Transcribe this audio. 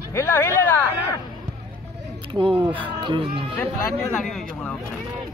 ও।